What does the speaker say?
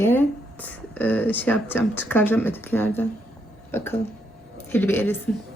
Şey yapacağım, çıkaracağım ötekilerden. Bakalım. Hele bir erisin.